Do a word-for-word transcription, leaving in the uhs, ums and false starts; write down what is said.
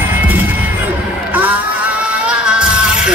อ้าว